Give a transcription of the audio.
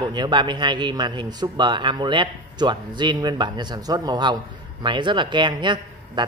Bộ nhớ 32GB, màn hình Super AMOLED chuẩn zin nguyên bản nhà sản xuất màu hồng, máy rất là keng nhé. Đặt.